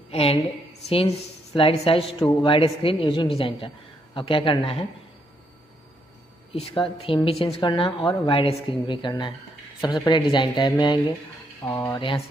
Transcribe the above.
And change slide size to wide screen using design tab. अब क्या करना है, इसका थीम भी चेंज करना है और वाइड स्क्रीन भी करना है। सबसे पहले डिज़ाइन टैब में आएंगे और यहाँ से।